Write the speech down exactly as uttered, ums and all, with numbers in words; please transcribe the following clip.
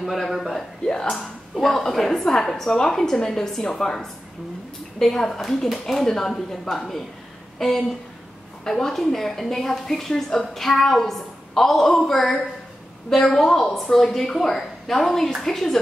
Whatever, but Yeah. Well, okay, this is what happened. So I walk into Mendocino Farms. Mm-hmm. They have a vegan and a non-vegan banh mi. And I walk in there and they have pictures of cows all over their walls for like decor. Not only just pictures of